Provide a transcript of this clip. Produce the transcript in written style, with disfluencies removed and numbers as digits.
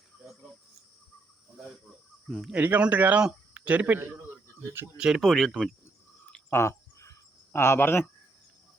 ക്ഷേത്രം ഉണ്ടായിട്ടുള്ളത്. എനിക്കങ്ങോട്ട് കയറാം. ചെരുപ്പ് ഊരിയിട്ട് മതി. ആ ആ പറഞ്ഞേ.